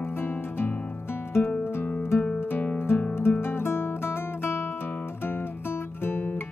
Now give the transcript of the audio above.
(no speech)